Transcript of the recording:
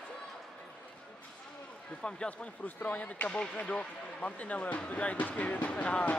Doufám, že aspoň frustrovaně teďka bouchne do mantinelu, jak to dělají vždycky hvězdy v NHL.